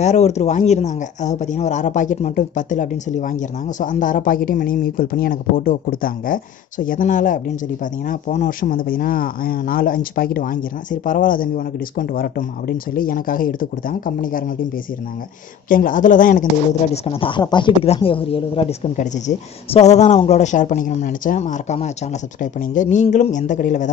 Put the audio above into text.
வேறு ஒருத்தர் வாங்கியிருந்தாங்க. அதாவது பார்த்தீங்கன்னா ஒரு அரை பாக்கெட் மட்டும் பத்தல அப்படின்னு சொல்லி வாங்கியிருந்தாங்க. ஸோ அந்த அரை பாக்கெட்டையும் என்னையும் ஈக்குவல் பண்ணி எனக்கு போட்டு கொடுத்தாங்க. ஸோ எதனால் அப்படின்னு சொல்லி பார்த்தீங்கன்னா போன வருஷம் வந்து பார்த்தீங்கன்னா 4-5 பாக்கெட் வாங்கியிருந்தேன். சரி பரவாயில்ல தம்பி உனக்கு டிஸ்கவுண்ட் வரட்டும் அப்படின்னு சொல்லி எனக்காக எடுத்து கொடுத்தாங்க. கம்பெனிக்காரங்கள்ட்டையும் பேசியிருந்தாங்க. ஓகேங்களா? அதில் தான் எனக்கு இந்த 70 ரூபா டிஸ்கவுண்ட், அந்த அரை பாக்கெட்டுக்கு தாங்க ஒரு 70 ரூபா டிஸ்கவுண்ட் கிடச்சிச்சு. ஸோ அதை தான் நான் உங்களோட ஷேர் பண்ணிக்கணும்னு நினச்சேன். மறக்காமல் சேனலை சப்ஸ்கிரைப் பண்ணிங்க. நீங்களும் எந்த கடையில் விதை